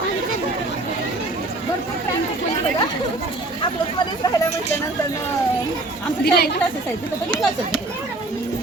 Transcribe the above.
भरपूर अकलूजमध्येच राहायला म्हटल्यानंतर आमचं क्लासेस आहे तिथं बघितलं असेल.